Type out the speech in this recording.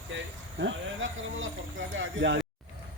ജാതി.